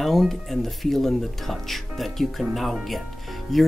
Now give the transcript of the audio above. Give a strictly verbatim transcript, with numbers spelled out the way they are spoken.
And the feel and the touch that you can now get. Years